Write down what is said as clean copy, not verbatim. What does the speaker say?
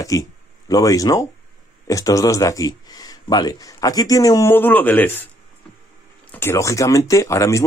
Aquí. ¿Lo veis, no? Estos dos de aquí. Vale, aquí tiene un módulo de LED, que lógicamente ahora mismo